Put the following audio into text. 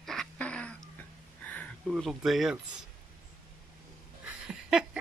A little dance.